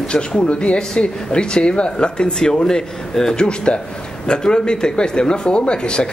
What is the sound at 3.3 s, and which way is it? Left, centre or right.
Speech, left.